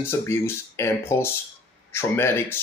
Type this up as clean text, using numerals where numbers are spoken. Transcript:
Abuse and Post-Traumatic